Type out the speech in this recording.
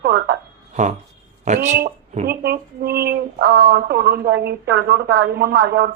कोर्टात. हां, अच्छा. ही केस मी सोडून द्यावी, तडजोड करावी म्हणून माझ्यावर.